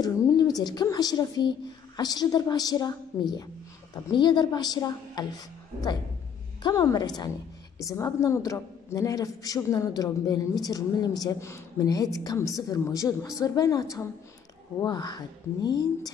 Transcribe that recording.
والمليمتر كم 10 فيه؟ 10 ضرب 10 100. طب 100 ضرب 10 1000. طيب كمان مرة تانية، إذا ما بدنا نضرب بدنا نعرف شو بدنا نضرب بين المتر والمليمتر، بنعد كم صفر موجود محصور بيناتهم. 1 2.